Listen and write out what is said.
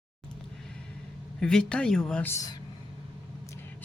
Вітаю вас!